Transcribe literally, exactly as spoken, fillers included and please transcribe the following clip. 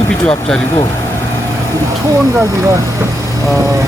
비주 앞자리고, 우리 초원갈비가 어,